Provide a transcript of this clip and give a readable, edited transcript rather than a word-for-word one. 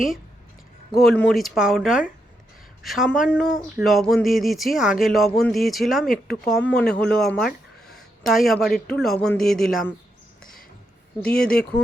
গোলমরিচ পাউডার, সামান্য লবণ দিয়ে দিচ্ছি। আগে লবণ দিয়েছিলাম, একটু কম মনে হলো আমার, তাই আবার একটু লবণ দিয়ে দিলাম। দিয়ে দেখুন।